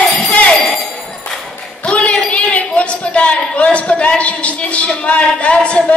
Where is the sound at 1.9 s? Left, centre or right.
Left.